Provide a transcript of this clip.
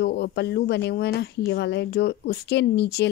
पल्लू बने हुए हैं ना, ये वाले जो उसके नीचे।